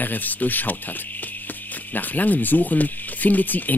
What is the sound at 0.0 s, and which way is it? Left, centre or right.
Speech, left.